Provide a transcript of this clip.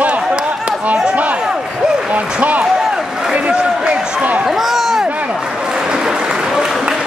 On top. On top. Finish it big, Scott. Come on! You got him.